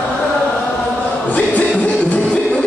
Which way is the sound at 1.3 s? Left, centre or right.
Left.